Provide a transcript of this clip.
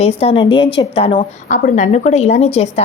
వేస్తానండి అని చెప్తాను. అప్పుడు నన్ను కూడా ఇలానే చేస్తా.